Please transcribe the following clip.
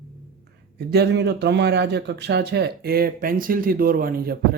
વિદ્યાર્થી મિત્રો, તમારે આ જે કક્ષા છે એ પેન્સિલથી દોરવાની છે.